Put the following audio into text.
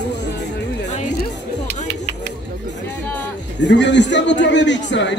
Il nous vient du Stade Montois BMX.